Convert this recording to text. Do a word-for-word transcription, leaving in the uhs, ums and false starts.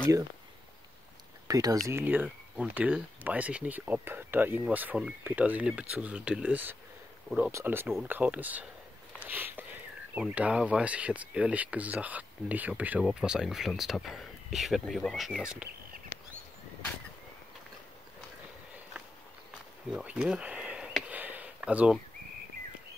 Hier Petersilie und Dill. Weiß ich nicht, ob da irgendwas von Petersilie beziehungsweise Dill ist oder ob es alles nur Unkraut ist. Und da weiß ich jetzt ehrlich gesagt nicht, ob ich da überhaupt was eingepflanzt habe. Ich werde mich überraschen lassen. Ja, hier. Also,